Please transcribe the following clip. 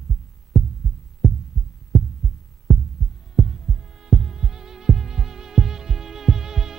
(no speech)